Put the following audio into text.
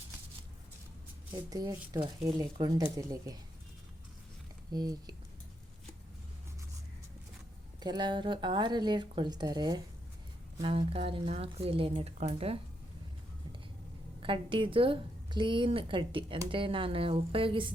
ಇದು ಇಟ್ಟುವ ಎಲೆ ಗೊಂಡದೆಲೆಗೆ ಹೀಗೆ. ಕೆಲವರು 6 ಎಲೆ ಇಟ್ಕೊಳ್ತಾರೆ, ನಾನು ಖಾಲಿ 4 ಎಲೆಯನ್ನು ಇಟ್ಕೊಂಡು ಕಡ್ಡಿದು ಕ್ಲೀನ್ ಕಡ್ಡಿ, ಅಂದರೆ ನಾನು ಉಪಯೋಗಿಸಿದ.